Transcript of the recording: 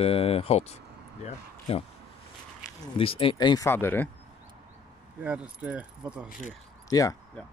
God. Ja. Ja. Dit is één vader, hè? Ja, dat wordt al gezegd. Ja. Ja.